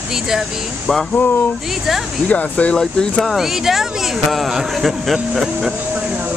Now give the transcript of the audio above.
DW. By whom? DW. You gotta say it like 3 times. DW.